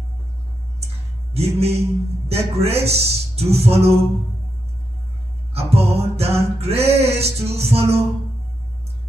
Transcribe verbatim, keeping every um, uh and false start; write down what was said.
Give me the grace to follow, abundant grace to follow.